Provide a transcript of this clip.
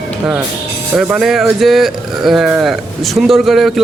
হ্যাঁ, মানে ওই যে সুন্দর করে।